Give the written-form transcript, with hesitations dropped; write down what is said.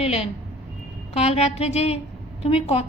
বলিলেন, কাল রাত্রে যে তুমি কথা।